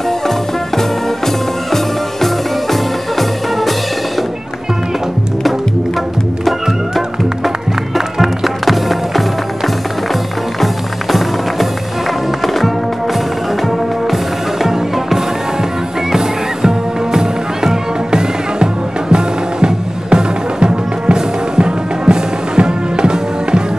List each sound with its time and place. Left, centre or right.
0.7 s music: centre
8.2 s music: centre
10.6 s music: centre
13.7 s music: centre
16.6 s music: right